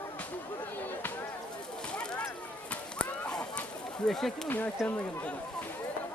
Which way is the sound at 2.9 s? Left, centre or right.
Left.